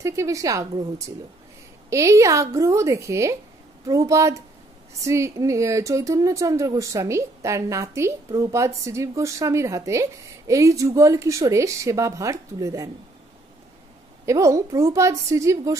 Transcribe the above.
থেকে বেশি আগ্রহ ছিল। এই আগ্রহ দেখে প্রভুপাদ শ্রী চৈতন্যচন্দ্র গোস্বামী তার নাতি প্রভুপাদ শ্রীজীব গোস্বামীর হাতে এই যুগল কিশোরের সেবাভার তুলে দেন এবং প্রভুপাদ শ্রীজীব।